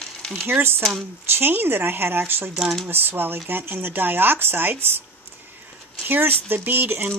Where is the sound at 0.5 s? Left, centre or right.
Right.